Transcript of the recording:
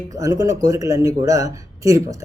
అనుకున్న కోరికలన్నీ కూడా తీరిపోతాయి.